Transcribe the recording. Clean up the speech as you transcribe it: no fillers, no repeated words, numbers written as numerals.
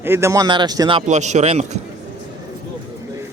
Йдемо нарешті на площу Ринок.